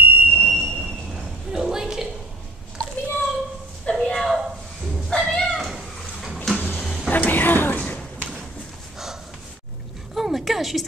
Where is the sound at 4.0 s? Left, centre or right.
Centre.